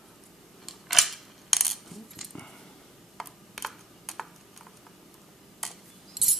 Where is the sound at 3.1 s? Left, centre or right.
Centre.